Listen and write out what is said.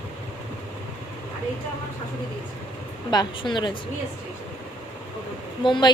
আর এইটা আমার শাশুড়ি দিয়েছে। বাহ, সুন্দর হয়েছে। নিয়ে এসছে। মুম্বাই।